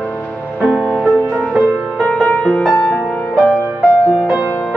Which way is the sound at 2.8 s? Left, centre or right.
Centre.